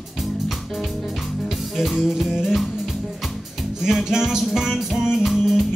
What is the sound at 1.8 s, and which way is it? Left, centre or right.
Music, centre.